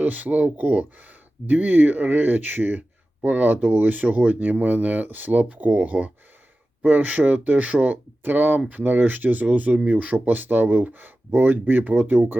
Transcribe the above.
Славко. Дві речі порадували сьогодні мене слабкого. Перше, те, що Трамп нарешті зрозумів, що поставив боротьбі проти України.